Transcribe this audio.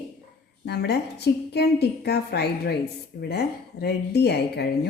നമ്മുടെ chicken tikka fried rice ഇവിടെ റെഡിയായി കഴിഞ്ഞു.